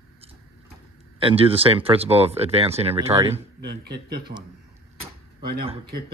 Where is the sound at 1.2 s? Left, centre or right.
Centre.